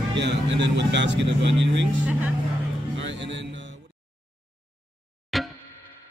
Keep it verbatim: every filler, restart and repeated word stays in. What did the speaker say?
Yeah, and then with basket of onion rings. Uh-huh. All right, and then. Uh,